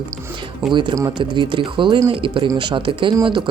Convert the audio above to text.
Витримати 2-3 хвилини і перемішати кельмою до